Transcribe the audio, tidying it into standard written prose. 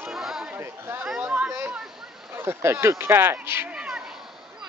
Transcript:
Good catch.